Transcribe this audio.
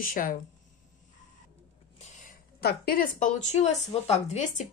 Очищаю. Так, перец получилось вот так, 200.